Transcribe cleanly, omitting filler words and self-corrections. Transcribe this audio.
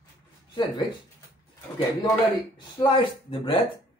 Sandwich. Okay, we already sliced the bread.